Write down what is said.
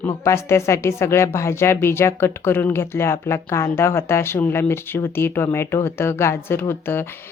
मग पास्त्यासाठी सगळ्या भाज्या बिज्या कट करून घेतल्या. आपला कांदा होता, शिमला मिरची होती, टोमॅटो होतं, गाजर होतं.